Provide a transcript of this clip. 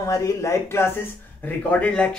हमारी live classes, recorded.